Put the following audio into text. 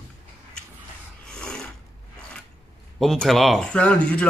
我不拍了啊。酸梨这。